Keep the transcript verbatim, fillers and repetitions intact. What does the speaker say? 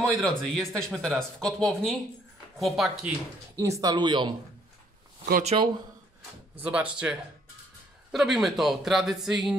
Moi drodzy, jesteśmy teraz w kotłowni. Chłopaki instalują kocioł. Zobaczcie, robimy to tradycyjnie.